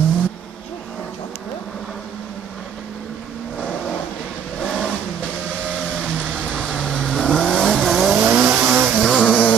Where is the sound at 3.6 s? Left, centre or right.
Centre.